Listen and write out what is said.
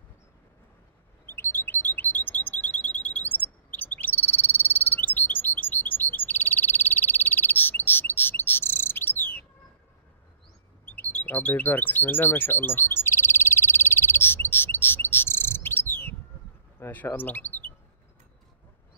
ربي يبارك، بسم الله ما شاء الله، ما شاء الله.